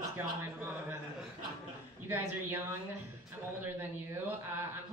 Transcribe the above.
Going on? You guys are young. I'm older than you. I'm